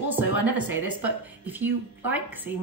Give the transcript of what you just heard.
Also, I never say this, but if you like seeing